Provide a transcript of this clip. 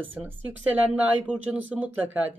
Yükselen ve ay burcunuzu mutlaka